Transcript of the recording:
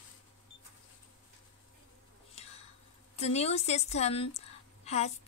The new system has